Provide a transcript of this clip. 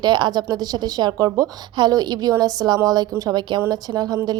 আজ আপনাদের সাথে শেয়ার করব। হ্যালো ইব্রিয়ন, আসসালামু আলাইকুম, সবাই কেমন আছেন? আলহামদুলিল্লাহ।